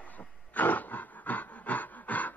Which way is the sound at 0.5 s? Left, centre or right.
Left.